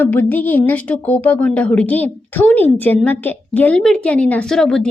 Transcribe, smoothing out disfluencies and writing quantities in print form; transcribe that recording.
ಬುದ್ಧಿಗೆ ಇನ್ನಷ್ಟು ಕೋಪಗೊಂಡ ಹುಡುಗಿ, ಥೂ ನಿನ್ ಜನ್ಮಕ್ಕೆ ಗೆಲ್ಬಿಡ್ತೀಯ ನಿನ್ನ ಅಸುರ ಬುದ್ಧಿ.